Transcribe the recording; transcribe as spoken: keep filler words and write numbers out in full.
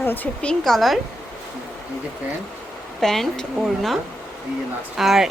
হচ্ছে pink colour. এই যে প্যান্ট, প্যান্ট, ওড়না। এই যে লাস্ট। আর।